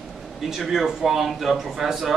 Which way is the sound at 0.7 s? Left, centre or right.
Centre.